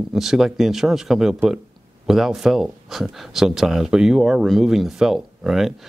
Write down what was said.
And see, like the insurance company will put without felt sometimes, but you are removing the felt, right?